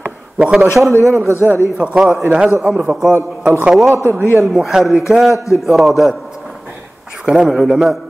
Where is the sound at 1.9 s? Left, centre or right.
Centre.